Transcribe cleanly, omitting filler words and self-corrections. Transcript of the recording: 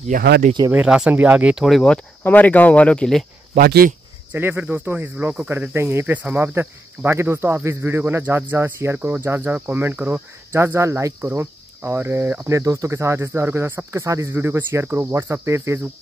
यहाँ देखिए भाई राशन भी आ गई थोड़ी बहुत हमारे गांव वालों के लिए। बाकी चलिए फिर दोस्तों इस ब्लॉग को कर देते हैं यहीं पे समाप्त। बाकी दोस्तों आप इस वीडियो को ना ज़्यादा से ज़्यादा शेयर करो, ज़्यादा से ज़्यादा कमेंट करो, ज़्यादा से ज़्यादा लाइक करो और अपने दोस्तों के साथ, रिश्तेदारों के साथ, सबके साथ इस वीडियो को शेयर करो, व्हाट्सएप पे, फेसबुक।